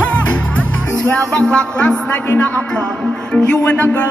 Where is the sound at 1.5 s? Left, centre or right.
Centre.